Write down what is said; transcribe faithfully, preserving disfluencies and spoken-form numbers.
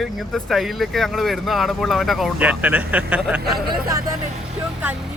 ഇങ്ങനത്തെ സ്റ്റൈലിലൊക്കെ ഞങ്ങൾ വരുന്ന കാണുമ്പോൾ അവന്റെ കൗണ്ടർ. ഞങ്ങള് സാധാരണ ഏറ്റവും കഞ്ഞി.